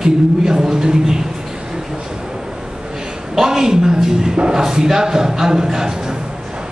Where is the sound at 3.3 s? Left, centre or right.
Centre.